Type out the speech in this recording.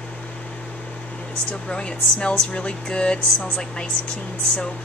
And it's still growing, and it smells really good. It smells like nice clean soap.